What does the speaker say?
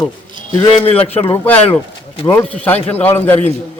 28 లక్షల రూపాయలు roads sanction కావడం జరిగింది.